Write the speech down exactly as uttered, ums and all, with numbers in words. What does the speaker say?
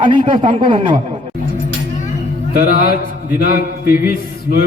आणि इथं थांबतो. धन्यवाद. तर आज दिनांक तेवीस नोव्हेंबर.